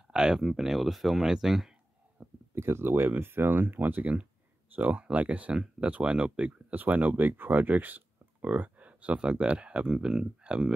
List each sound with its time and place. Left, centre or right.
0.1 s speech: centre
2.1 s speech: right
4.0 s speech: right
4.7 s speech: right
5.5 s speech: right
5.9 s speech: right
6.7 s speech: right
9.1 s speech: right